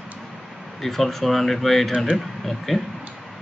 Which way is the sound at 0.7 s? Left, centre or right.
Centre.